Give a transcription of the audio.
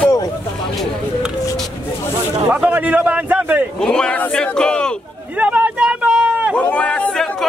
Bakoko, liloba ya Nzambe. Bomoi ya seko. Liloba ya Nzambe. Bomoi ya seko.